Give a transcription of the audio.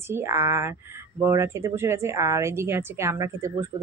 আর বড়রা খেতে বসে গেছে, আর এদিকে আছে কি আমরা খেতে বসবো।